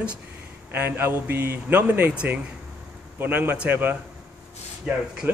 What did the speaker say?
And I will be nominating Bonang Matheba, Gareth Cliff.